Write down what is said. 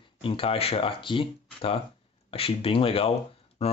Encaixa aqui, tá? Achei bem legal.